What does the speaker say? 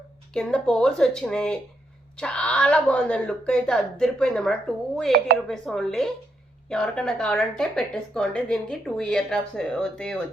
కింద పోల్స్ వచ్చినాయి. చాలా బాగుందండి. లుక్ అయితే అద్దరిపోయింది అన్నమాట. 280 rupees only. ఎవరికైనా కావాలంటే పెట్టేసుకోండి. దీనికి 2 ఇయర్ టాప్స్ అయితే.